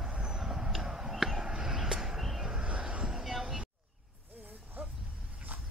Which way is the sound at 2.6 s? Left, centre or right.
Right.